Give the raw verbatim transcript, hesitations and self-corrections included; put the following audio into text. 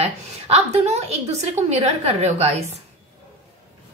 है। आप दोनों एक दूसरे को मिरर कर रहे हो गाइस।